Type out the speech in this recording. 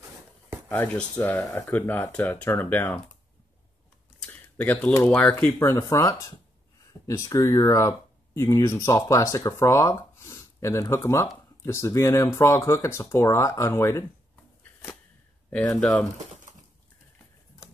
I could not turn them down. They got the little wire keeper in the front. You screw your, you can use them soft plastic or frog, and then hook them up. This is the V&M frog hook. It's a 4-aught unweighted. And